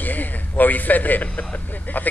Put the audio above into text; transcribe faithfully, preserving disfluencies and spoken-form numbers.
Yeah. Well, you fed him. I think.